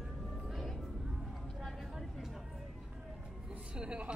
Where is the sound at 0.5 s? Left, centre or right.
Centre.